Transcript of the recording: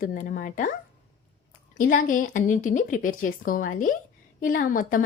అనమాట. ఇలాగే అన్నింటినీ ప్రిపేర్ చేసుకోవాలి. ఇలా మొత్తం.